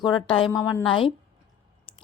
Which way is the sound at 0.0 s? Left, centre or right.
Left.